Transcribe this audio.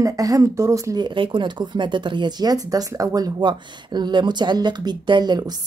اهم الدروس اللي غيكون عندكم في مادة الرياضيات، الدرس الأول هو المتعلق بالداله.